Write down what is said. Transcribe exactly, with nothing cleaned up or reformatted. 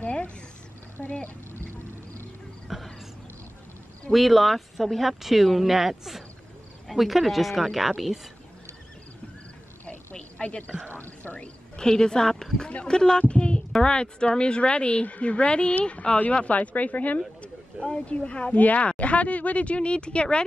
This, put it. We lost, so we have two nets. We could have just got Gabby's. Okay, wait, I did this wrong, sorry. Kate is up. No. Good luck, Kate. All right, Stormy's ready. You ready? Oh, you want fly spray for him? Uh, do you have it? Yeah. How did, what did you need to get ready?